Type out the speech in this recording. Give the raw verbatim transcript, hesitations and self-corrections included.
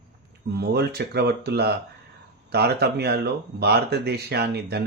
మొఘల్ చక్రవర్తుల తారతమ్యాల్లో భారతదేశాన్ని దండ.